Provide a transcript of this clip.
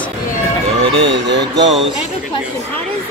There it is. There it goes. I have a question. How does